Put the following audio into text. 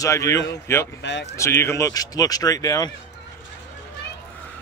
Eye view. Yep. So you can look straight down.